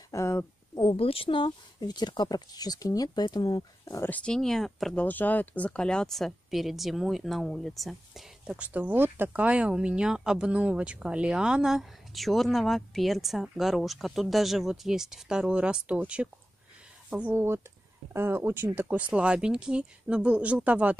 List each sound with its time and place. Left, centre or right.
0.1 s speech: left
0.7 s speech: left
4.2 s speech: centre
4.9 s speech: left; by 8.3 s centre
8.5 s speech: centre
17.2 s speech: right
18.8 s speech: centre